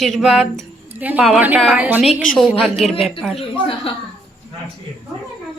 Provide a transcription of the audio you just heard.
আশীর্বাদ পাওয়াটা অনেক সৌভাগ্যের ব্যাপার।